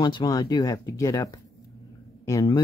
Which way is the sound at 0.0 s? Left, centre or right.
Centre.